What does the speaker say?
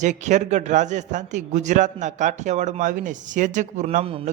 જે ખેરગઢ રાજસ્થાનથી ગુજરાતના કાઠિયાવાડમાં આવીને સેજકપુર નામનું